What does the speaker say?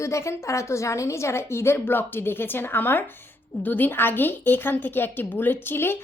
দেখেন তারা তো জানেনই, যারা ঈদের ব্লগটি দেখেছেন আমার দুদিন আগেই এখান থেকে একটি বুলেট চিলি।